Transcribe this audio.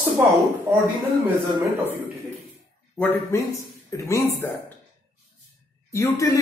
About ordinal measurement of utility. What it means? It means that utility.